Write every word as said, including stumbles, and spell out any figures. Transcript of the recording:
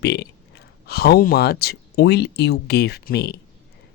How much will you give me?